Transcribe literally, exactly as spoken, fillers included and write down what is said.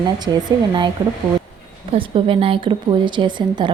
చేసి వినాయకుడు పూజ, పసుపు వినాయకుడు పూజ చేసిన తర్వాత.